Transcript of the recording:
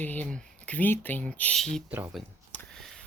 Квітень чи травень.